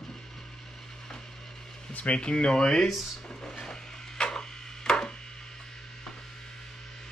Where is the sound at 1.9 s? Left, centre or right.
Left.